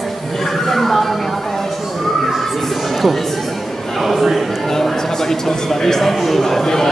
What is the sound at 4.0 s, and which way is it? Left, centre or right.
Speech, centre.